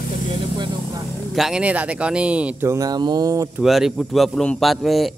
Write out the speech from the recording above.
Gak ngene tak tekoni, dongamu 2024 we.